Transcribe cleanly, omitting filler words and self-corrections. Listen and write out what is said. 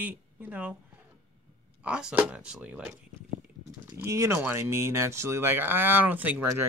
You know, awesome, actually. Like, you know what I mean, actually. Like, I don't think Regidrago